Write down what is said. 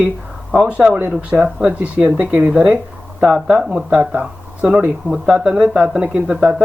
ವಂಶಾವಳಿ ವೃಕ್ಷ ರಚಿಸಿ ಅಂತ ಕೇಳಿದರೆ ತಾತ ಮುತ್ತಾತ. ಸೊ ನೋಡಿ, ಮುತ್ತಾತ ಅಂದರೆ ತಾತನಕ್ಕಿಂತ ತಾತ.